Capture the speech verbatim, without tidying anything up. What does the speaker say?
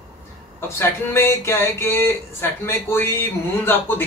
अब सैटर्न में क्या है कि सैटर्न में कोई मून्स आपको।